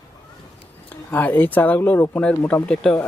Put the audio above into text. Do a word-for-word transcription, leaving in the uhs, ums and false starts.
আর এই চারাগুলো রোপণের মোটামুটি একটা।